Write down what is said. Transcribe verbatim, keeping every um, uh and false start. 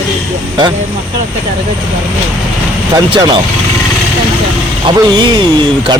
ഏ? മക്കളൊക്കെ ചിറക് വെച്ച് പറഞ്ഞു. തനിച്ചാണോ? അപ്പൊ ഈ കട.